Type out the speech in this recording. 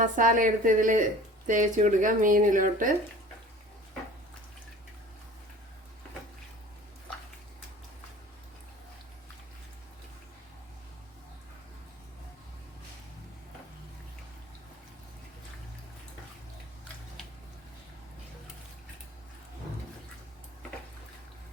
മസാല എടുത്ത് ഇതിൽ തേച്ച് കൊടുക്കുക മീനിലോട്ട്.